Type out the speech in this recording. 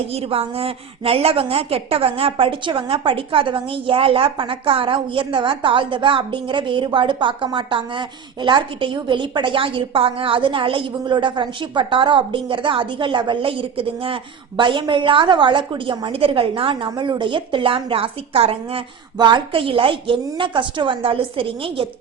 பழகிருவாங்க. நல்லவங்க, கெட்டவங்க, படிச்சவங்க, படிக்காதவங்க, ஏழை, பணக்காரன், உயர்ந்தவன், தாழ்ந்தவன் அப்படிங்கிற வேறுபாடு பார்க்க மாட்டாங்க. எல்லார்கிட்டையும் வெளிப்படையா இருப்பாங்க. அதனால இவங்களோட ஃப்ரெண்ட்ஷிப் வட்டாரம் அப்படிங்கிறது அதிக லெவல்ல இருக்குதுங்க. பயமில்லாத வாழக்கூடிய மனிதர்கள்னா நம்மளுடைய துலாம் ராசிக்காரங்க. வாழ்க்கையில என்ன கஷ்டம் வந்தாலும் சரிங்க,